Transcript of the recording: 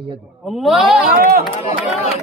الله.